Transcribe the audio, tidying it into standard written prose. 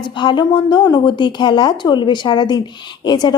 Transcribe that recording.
ভালো মন্দ অনুভূতি খেলা চলবে সারাদিন। এছাড়া।